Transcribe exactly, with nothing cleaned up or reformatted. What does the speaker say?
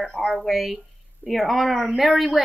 Our way. We are on our merry way.